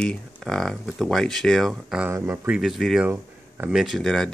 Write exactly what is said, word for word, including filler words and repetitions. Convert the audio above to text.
Uh, with the white shell. Uh, in my previous video, I mentioned that I